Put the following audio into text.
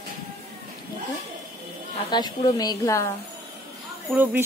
আকাশ পুরো মেঘলা, পুরো।